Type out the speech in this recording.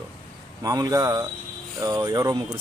మామూలుగా ఎవరో ముగ్గురు.